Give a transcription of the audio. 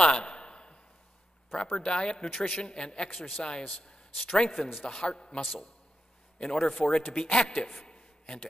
On. Proper diet, nutrition, and exercise strengthens the heart muscle in order for it to be active and to